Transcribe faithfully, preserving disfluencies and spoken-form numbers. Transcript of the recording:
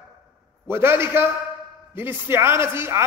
وذلك للاستعانة.